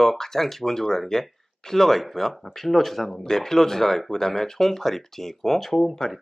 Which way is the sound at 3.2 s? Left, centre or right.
Centre.